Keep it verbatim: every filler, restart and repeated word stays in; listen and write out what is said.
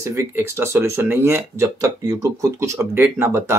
Specific extra solution नहीं है जब तक यूट्यूब खुद कुछ अपडेट ना बता।